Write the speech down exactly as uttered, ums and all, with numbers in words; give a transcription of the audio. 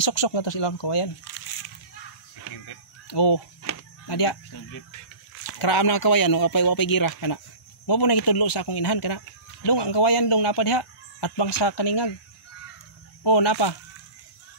Suksok na to sila ang kawayan. Oo. Nadia. Kraam na kawayan no apay wapay gira kana. Mo po nagitudlo sa akong inahan kana. Dong ang kawayan dong napa diha at bangsa kaningag. Oh, napa.